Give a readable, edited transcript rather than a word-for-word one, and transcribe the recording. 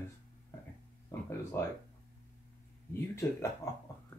Somebody was like, you took it off.